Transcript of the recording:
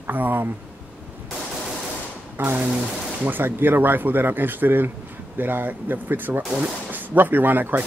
And once I get a rifle that I'm interested in, that fits roughly around that